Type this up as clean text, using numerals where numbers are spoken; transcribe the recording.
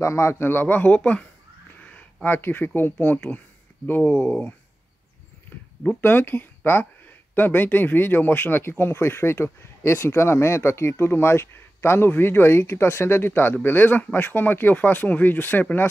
Da máquina de lavar roupa. Aqui ficou um ponto do tanque, tá? Também tem vídeo eu mostrando aqui como foi feito esse encanamento aqui e tudo mais. Tá no vídeo aí que tá sendo editado, beleza? Mas como aqui eu faço um vídeo sempre na